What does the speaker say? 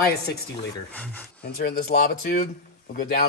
Buy a 60 liter. Enter in this lava tube. We'll go down.